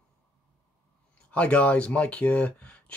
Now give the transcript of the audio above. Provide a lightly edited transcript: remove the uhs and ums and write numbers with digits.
Hi guys, Mike here.